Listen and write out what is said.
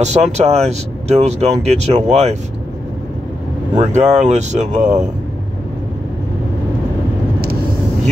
Sometimes dudes gonna get your wife regardless of